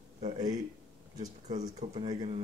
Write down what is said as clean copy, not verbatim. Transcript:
A 8, just because it's Copenhagen and